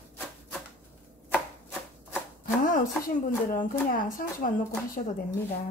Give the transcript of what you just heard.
강화 없으신 분들은 그냥 상추만 넣고 하셔도 됩니다.